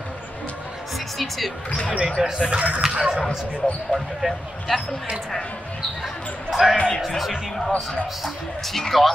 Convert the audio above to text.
62. Would you rate your celebrity crush on a scale of 1 to 10? Definitely a 10. Is there any juicy team gossips? Team gossip.